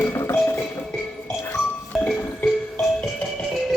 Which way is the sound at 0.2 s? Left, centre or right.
Left.